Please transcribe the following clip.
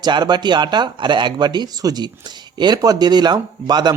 4 বাটি আটা আর 1 বাটি সুজি। এরপর দিয়ে দিলাম বাদাম।